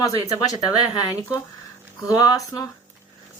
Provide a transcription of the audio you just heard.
Змазується, бачите, легенько, класно.